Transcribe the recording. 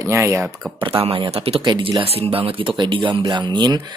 Ya ke pertamanya, tapi itu kayak dijelasin banget gitu, kayak digamblangin.